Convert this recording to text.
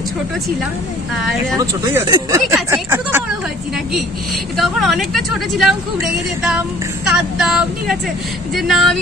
ছোট ছিলাম, আর ছোটই আছে, ঠিক আছে, একটু তো বড় হয়েছি নাকি। তখন অনেকটা ছোট ছিলাম, খুব রেগে যেতাম, কাঁদতাম, ঠিক আছে, যে না আমি।